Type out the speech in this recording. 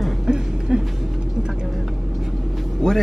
I'm talking about. What?